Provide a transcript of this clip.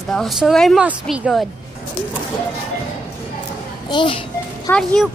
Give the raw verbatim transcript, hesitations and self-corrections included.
Though, so they must be good. Eh, how do you